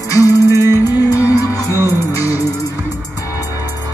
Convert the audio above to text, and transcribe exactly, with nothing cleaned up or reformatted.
Don't let go.